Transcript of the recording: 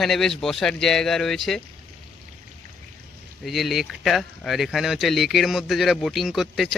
এখানে বেশ বসার জায়গা রয়েছে, এই যে লেকটা। আর এখানে হচ্ছে লেকের মধ্যে যারা বোটিং করতে চায়।